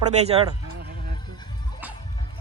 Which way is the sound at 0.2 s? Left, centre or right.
Centre.